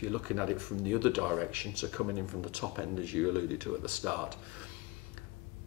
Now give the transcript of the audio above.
You're looking at it from the other direction, so coming in from the top end, as you alluded to at the start.